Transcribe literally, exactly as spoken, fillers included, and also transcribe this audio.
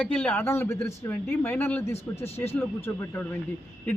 వెళ్ళి ఆడవాళ్ళని బెదిరించడం ఏంటి? మైనర్లు తీసుకొచ్చి స్టేషన్లో కూర్చోబెట్టడం ఏంటి?